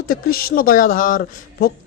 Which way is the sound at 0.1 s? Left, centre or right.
Left.